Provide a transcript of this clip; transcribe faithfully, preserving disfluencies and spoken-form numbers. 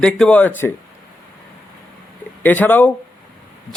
দেখতে পাওয়া যাচ্ছে। এছাড়াও।